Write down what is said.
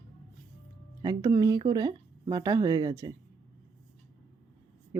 একদম মিহি করে বাটা হয়ে গেছে।